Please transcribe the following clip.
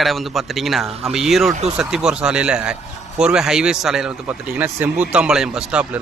கடை வந்து பார்த்துட்டிங்கன்னா நம்ம ஈரோடு டு சத்திபுரம் சாலையில் 4-வே ஹைவே சாலையில் வந்து பார்த்துட்டிங்கன்னா செம்பூத்தாம்பாளையம் பஸ் ஸ்டாப்ல.